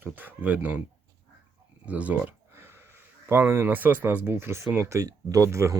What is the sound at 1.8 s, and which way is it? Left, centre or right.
Speech, centre.